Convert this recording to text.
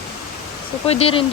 So, pwede rin.